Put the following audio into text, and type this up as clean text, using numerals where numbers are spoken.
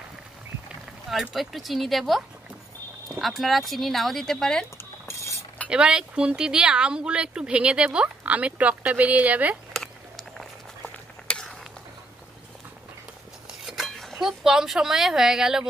অল্প একটু চিনি দেব, আপনারা চিনি নাও দিতে পারেন। এবার এই খুন্তি দিয়ে আমগুলো একটু ভেঙে দেব, আমের টকটা বেরিয়ে যাবে। খুব কম সময়ে হয়ে গেল।